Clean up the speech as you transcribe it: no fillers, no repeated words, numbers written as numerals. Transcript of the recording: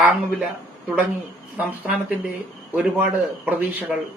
താങ്ങുവില തുടങ്ങി സംസ്ഥാനത്തിന്റെ ഒരുപാട് പ്രതീക്ഷകൾ.